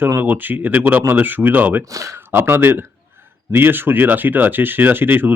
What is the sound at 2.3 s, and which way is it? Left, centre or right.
Speech, right.